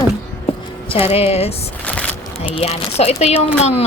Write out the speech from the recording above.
Chares. Ayan. So, ito yung mga